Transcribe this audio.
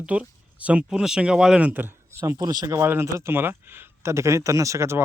तर संपूर्ण शेंगा वाळल्यानंतरच तुम्हाला त्या ठिकाणी तणनाशकाचा.